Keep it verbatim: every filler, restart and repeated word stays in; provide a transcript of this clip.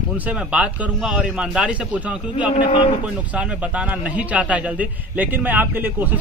उनसे मैं बात करूंगा और ईमानदारी से पूछूंगा, क्योंकि अपने फार्म को कोई नुकसान में बताना नहीं चाहता है जल्दी, लेकिन मैं आपके लिए कोशिश।